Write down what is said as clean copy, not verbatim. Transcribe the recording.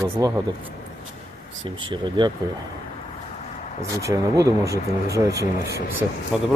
Злагоди. Всім щиро дякую. Звичайно, будемо жити, незважаючи ні на що. Все. На добро.